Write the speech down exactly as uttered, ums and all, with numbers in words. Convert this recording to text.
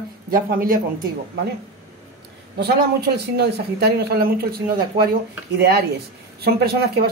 ya familia contigo, ¿vale? Nos habla mucho el signo de Sagitario, nos habla mucho el signo de Acuario y de Aries. Son personas que vas